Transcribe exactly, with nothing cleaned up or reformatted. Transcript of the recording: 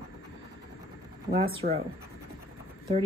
Last row, thirty.